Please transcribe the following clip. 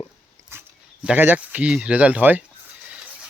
দেখা যাক কী রেজাল্ট হয়।